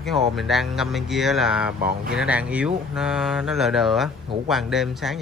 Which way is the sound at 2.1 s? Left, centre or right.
Centre.